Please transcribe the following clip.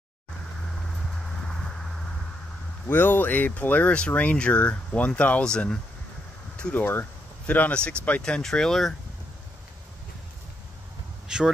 Will a Polaris Ranger 1000 two-door fit on a 6x10 trailer? Short